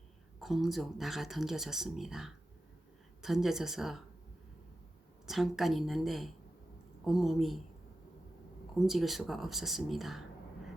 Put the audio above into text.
공중 나가 던져졌습니다. 던져져서 잠깐 있는데 온몸이 움직일 수가 없었습니다.